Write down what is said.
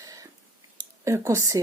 Коси.